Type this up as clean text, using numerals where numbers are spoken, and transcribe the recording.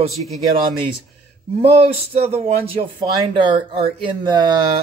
You can get on these. Most of the ones you'll find are in the